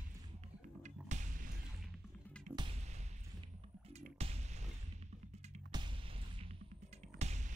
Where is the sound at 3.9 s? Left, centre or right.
Right.